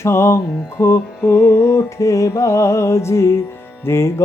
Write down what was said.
শঙ্খ ওঠে বাজি।